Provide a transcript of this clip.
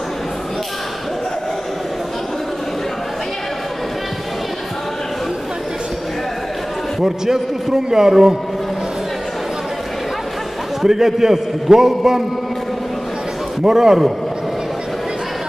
Porcescu Strungaru. Se pregătesc Golban Moraru.